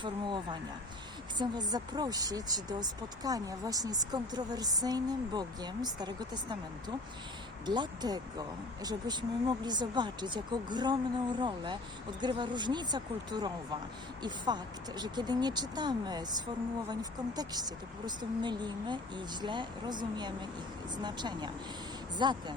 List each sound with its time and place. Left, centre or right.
0.0 s speech: centre